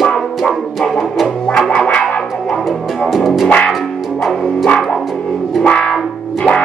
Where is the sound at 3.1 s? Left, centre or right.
Centre.